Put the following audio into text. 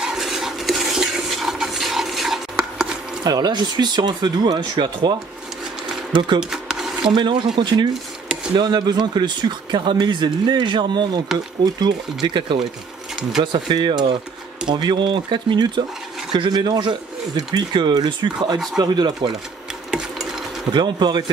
Alors là, je suis sur un feu doux, hein, je suis à 3. Donc on mélange, on continue. Là, on a besoin que le sucre caramélise légèrement donc autour des cacahuètes. Donc là, ça fait environ 4 minutes que je mélange depuis que le sucre a disparu de la poêle. Donc là, on peut arrêter.